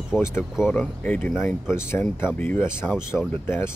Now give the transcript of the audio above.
First quarter, 89% of U.S. household debts.